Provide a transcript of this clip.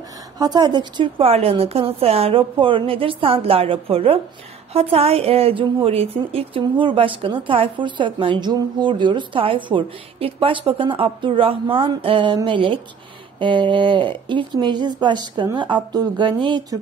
Hatay'daki Türk varlığını kanıtlayan rapor nedir? Sandler raporu. Hatay Cumhuriyeti'nin ilk Cumhurbaşkanı Tayfur Sökmen. Cumhur diyoruz, Tayfur. İlk Başbakanı Abdurrahman Melek. İlk Meclis Başkanı Abdülgani.